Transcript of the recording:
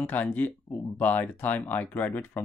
Kanji by the time I graduate from.